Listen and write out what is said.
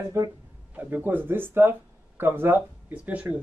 Iceberg, because this stuff comes up, especially.